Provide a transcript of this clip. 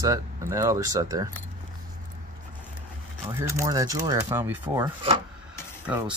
Set and that other set there. Oh, here's more of that jewelry I found before. Thought it was.